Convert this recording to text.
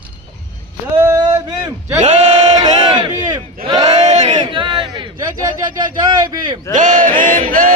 જય ભીમ, જય ભીમ, જય ભીમ, જય જય જય જય જય ભીમ, જય ભીમ.